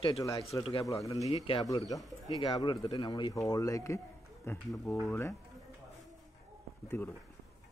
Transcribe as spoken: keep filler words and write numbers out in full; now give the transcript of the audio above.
ആയിട്ടുള്ള ആക്സിലേറ്റർ കേബിളോ അങ്ങനെ എന്തെങ്കിലും കേബിൾ എടുക്കുക. ഈ കേബിൾ എടുത്തിട്ട് നമ്മൾ ഈ ഹോളിലേക്ക് ഇതുപോലെ കുത്തി കൊടുക്കുക.